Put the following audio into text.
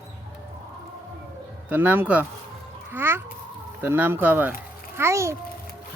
তোর নাম ক? হ্যাঁ। তোর নাম ক আবার? হাবিব।